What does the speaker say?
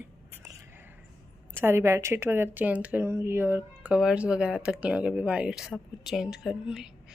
सारी बेडशीट वगैरह चेंज करूँगी और कवर्स वगैरह तकियों के भी वाइट सब कुछ चेंज करूँगी।